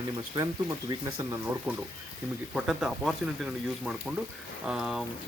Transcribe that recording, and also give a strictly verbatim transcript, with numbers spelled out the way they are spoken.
ನಿಮ್ಮ ಸ್ಟ್ರೆಂತು ಮತ್ತು ವೀಕ್ನೆಸ್ಸನ್ನು ನೋಡಿಕೊಂಡು, ನಿಮಗೆ ಕೊಟ್ಟಂಥ ಅಪಾರ್ಚುನಿಟಿಗಳನ್ನು ಯೂಸ್ ಮಾಡಿಕೊಂಡು.